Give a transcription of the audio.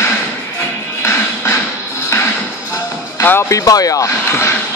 还要 B-boy 啊！